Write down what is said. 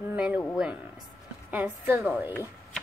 Many wings, and suddenly.